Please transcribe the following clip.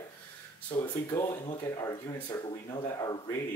So if we go and look at our unit circle, we know that our radius